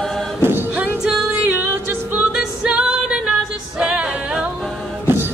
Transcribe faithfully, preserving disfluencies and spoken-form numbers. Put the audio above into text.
Until the earth just for the sun and as yourself.